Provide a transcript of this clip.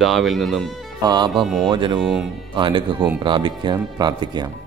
പിതാവിൽ നിന്നും പാപമോചനവും അനുഗ്രഹവും പ്രാപിക്കാൻ പ്രാർത്ഥിക്കാം.